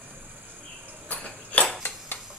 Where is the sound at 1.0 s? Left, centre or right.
Left.